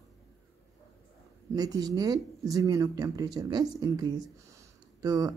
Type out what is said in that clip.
نتیٖجہٕ نیرِ زٔمیٖنُک ٹیمپریچر گژھِ اِنکرٛیٖز۔ تہٕ۔